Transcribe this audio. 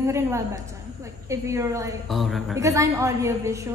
Dengerin while baca. Like if you're like because I'm audio visual.